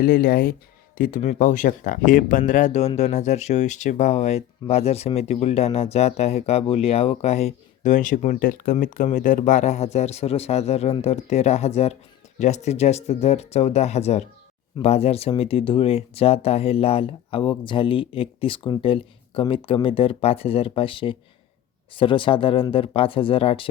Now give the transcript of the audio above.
दिलेली आहे, ती तुम्ही पाहू शकता. हे 15/2/2024चे भाव आहेत. बाजार समिती बुलढाणा, जात आहे काबुली, आवक आहे 200 क्विंटल, कमीत कमी दर 12,000, सर्वसाधारण दर 13,000, जास्तीत जास्त दर 14,000. बाजार समिती धुळे, जात आहे लाल, आवक झाली 31 क्विंटल, कमीत कमी दर 5500, सर्वसाधारण दर 5800.